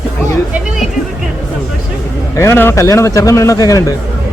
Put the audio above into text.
എങ്ങനെയാണ് നമ്മുടെ കല്യാണം? ചെറുക്കൻ പെണ്ണൊക്കെ എങ്ങനെയുണ്ട്?